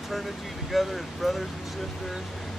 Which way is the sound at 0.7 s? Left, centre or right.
Centre.